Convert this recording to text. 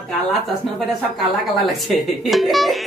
কালা চশমা পরে সব কালা কালা লাগছে।